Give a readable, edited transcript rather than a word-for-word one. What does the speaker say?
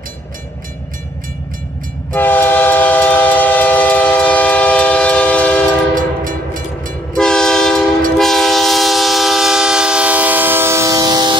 (no speech)